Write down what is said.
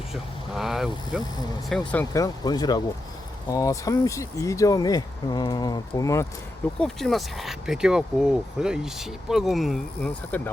아유, 그죠? 생육 상태는 건실하고 32점이 보면 요 껍질만 싹 벗겨갖고, 그죠? 이 시뻘건 색깔이.